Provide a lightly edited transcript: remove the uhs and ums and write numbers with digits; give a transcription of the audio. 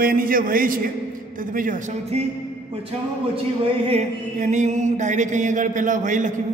એની જે વય છે, તો તમે જો, સૌથી ઓછામાં ઓછી વય છે એની હું ડાયરેક્ટ અહીં આગળ પહેલાં વય લખી.